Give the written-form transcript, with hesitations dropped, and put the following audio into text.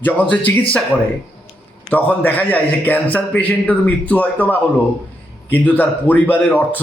যখন সে চিকিৎসা করে তখন দেখা যায় যে ক্যান্সার পেশেন্টের মৃত্যু হয়তো বা হলো, কিন্তু তার পরিবারের অর্থ।